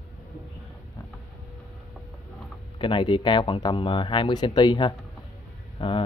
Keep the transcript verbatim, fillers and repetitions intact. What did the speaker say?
Cái này thì cao khoảng tầm hai mươi xăng ti mét ha. À,